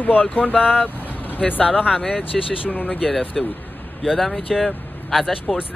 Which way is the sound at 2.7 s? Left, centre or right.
Left.